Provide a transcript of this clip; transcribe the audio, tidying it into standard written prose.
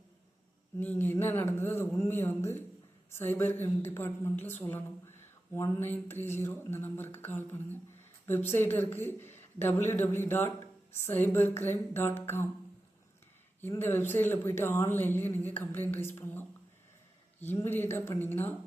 நீங்கள் என்ன நடந்ததோ அதை உண்மையை வந்து சைபர் கிரைம் டிபார்ட்மெண்ட்டில் சொல்லணும். 1930 இந்த நம்பருக்கு கால் பண்ணுங்கள். வெப்சைட் இருக்குது www.cybercrime.com. இந்த வெப்சைட்டில் போய்ட்டு ஆன்லைன்லேயும் நீங்கள் கம்ப்ளைண்ட் ரைஸ் பண்ணலாம். இம்மிடியேட்டாக பண்ணிங்கன்னா.